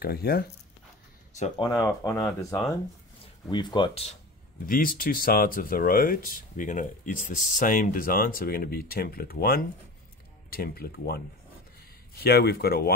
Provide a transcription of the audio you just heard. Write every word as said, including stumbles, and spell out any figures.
Go here. So on our on our design, we've got these two sides of the road. We're gonna, it's the same design, so we're gonna be template one, template one. Here we've got a